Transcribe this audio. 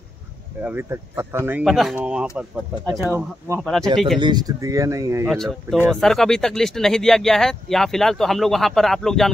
अभी तक पता नहीं है, वहाँ पर पता। अच्छा, वहाँ पर, अच्छा ठीक है। लिस्ट दिए नहीं है ये लोग। तो सर को अभी तक लिस्ट नहीं दिया गया है यहाँ फिलहाल, तो हम लोग वहाँ पर आप लोग जान।